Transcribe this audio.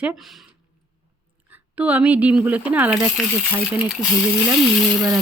তো আমি ডিমগুলোকে না আলাদা একটা যে ফ্রাই প্যানে একটু ভেজে নিলাম, নিয়ে এবার।